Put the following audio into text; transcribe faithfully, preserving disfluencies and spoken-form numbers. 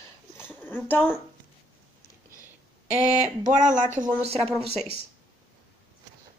Então, é, bora lá que eu vou mostrar pra vocês.